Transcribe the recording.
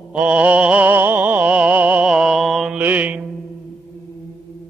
ܐܠܝܢ.